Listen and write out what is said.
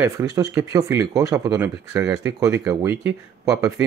Εύχρηστος και πιο φιλικός από τον επεξεργαστή κώδικα Wiki που απευθύνεται.